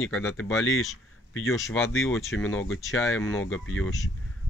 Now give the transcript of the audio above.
Когда ты болеешь, пьешь воды очень много, чая много пьешь.